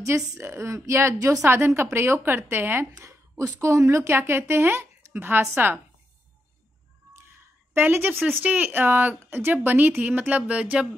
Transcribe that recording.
या जो साधन का प्रयोग करते हैं उसको हम लोग क्या कहते हैं? भाषा। पहले जब सृष्टि जब बनी थी, मतलब जब